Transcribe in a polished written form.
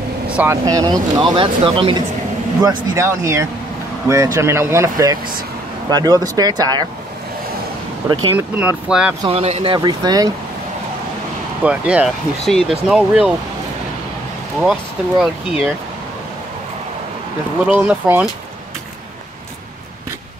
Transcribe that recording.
Side panels and all that stuff. I mean, it's rusty down here, which, I mean, I want to fix, but I do have the spare tire. But it came with the mud flaps on it and everything. But yeah, you see there's no real rust throughout here. There's a little in the front.